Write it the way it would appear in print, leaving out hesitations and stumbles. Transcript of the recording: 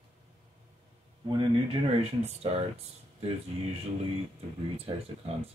When a new generation starts, there's usually three types of concepts.